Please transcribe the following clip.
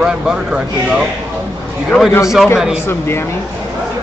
Bread and butter correctly, though. You can only do so many. Some damage.